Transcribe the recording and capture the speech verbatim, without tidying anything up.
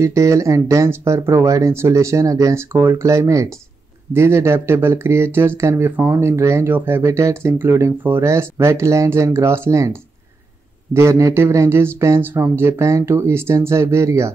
Tail and dense fur provide insulation against cold climates. These adaptable creatures can be found in range of habitats including forests, wetlands and grasslands. Their native ranges spans from Japan to eastern Siberia.